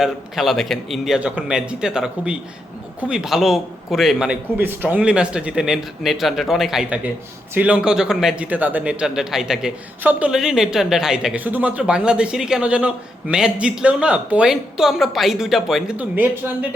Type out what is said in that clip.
খেলা দেখেন, ইন্ডিয়া যখন ম্যাচ জিতে তারা খুবই খুবই ভালো করে, মানে খুবই স্ট্রংলি ম্যাচটা জিতে, net run rate অনেক হাই থাকে। শ্রীলঙ্কাও যখন ম্যাচ জিতে তাদের net run rate high থাকে। সব দলেরই net run rate high থাকে, শুধুমাত্র বাংলাদেশেরই কেন যেন ম্যাচ জিতলেও না পয়েন্ট তো আমরা পাই দুইটা পয়েন্ট, কিন্তু net run rate.